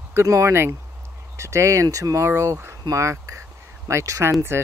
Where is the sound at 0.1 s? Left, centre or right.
Right.